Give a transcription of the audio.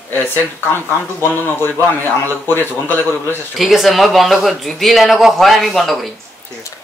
কামটো বন্ধ নকৰিব, আমি আমালোকে কৰি আছোঁ, সোনকালে কৰিবলৈ চেষ্টা। ঠিক আছে, মই বন্ধ কৰি, যদি এনেকুৱা হয় আমি বন্ধ কৰিম। ঠিক আছে।